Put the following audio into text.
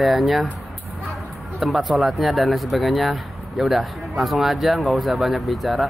Areanya, tempat sholatnya dan lain sebagainya. Ya udah, langsung aja, nggak usah banyak bicara.